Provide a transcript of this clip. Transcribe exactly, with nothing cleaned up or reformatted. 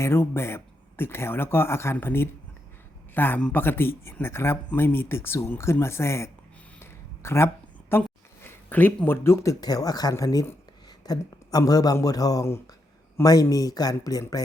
รูปแบบตึกแถวแล้วก็อาคารพาณิชย์ ตามปกตินะครับ ไม่มีตึกสูงขึ้นมาแทรก ครับ ต้อง คลิปหมดยุคตึกแถวอาคารพาณิชย์ อำเภอบางบัวทอง ไม่มีการเปลี่ยนแปลง